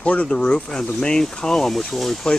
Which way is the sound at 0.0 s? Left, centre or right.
Left.